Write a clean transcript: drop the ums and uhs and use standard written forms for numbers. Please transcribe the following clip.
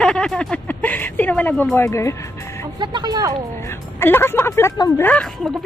Sino ba nagbo-burger? Ang flat na kaya, oh. Ang lakas maka-flat ng blocks.